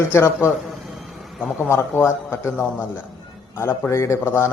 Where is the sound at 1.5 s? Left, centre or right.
Left.